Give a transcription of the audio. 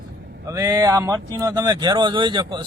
હવે આ મરચીનો તમે ઘેરો જોઈ શકો.